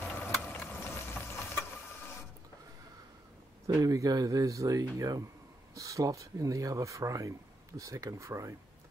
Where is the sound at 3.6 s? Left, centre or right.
Right.